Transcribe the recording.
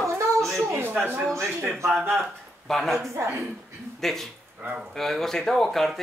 91, Revista se numește Banat. Banat. Exact. Deci, o să-i dau o carte.